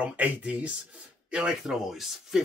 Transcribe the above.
From 80s, Electro Voice.